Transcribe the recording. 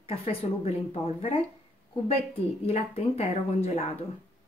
Caffè solubile in polvere, cubetti di latte intero congelato.